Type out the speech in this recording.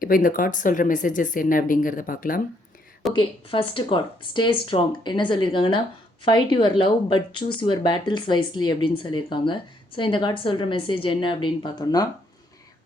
இப்போ இந்த கார்ட் சொல்கிற மெசேஜஸ் என்ன அப்படிங்கிறத பார்க்கலாம். Okay, first card stay strong. என்ன சொல்லியிருக்காங்கன்னா, fight your love but choose your battles wisely அப்படின்னு சொல்லியிருக்காங்க. ஸோ இந்த கார்டு சொல்கிற மெசேஜ் என்ன அப்படின்னு பார்த்தோம்னா,